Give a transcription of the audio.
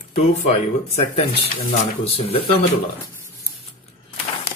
25 second എന്നാണ് ക്വസ്റ്റ്യനിൽ തന്നിട്ടുള്ളത്.